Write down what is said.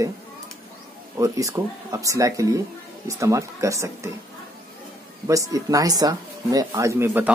और इसको आप सिलाई के लिए इस्तेमाल कर सकते हैं। बस इतना ही सा मैं आज मैं बता।